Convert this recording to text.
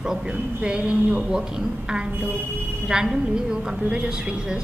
Problem wherein you're working and randomly your computer just freezes.